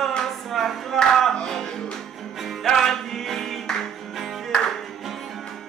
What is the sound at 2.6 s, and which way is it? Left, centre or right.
Music, centre.